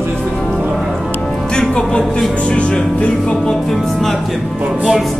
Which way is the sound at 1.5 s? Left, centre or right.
Centre.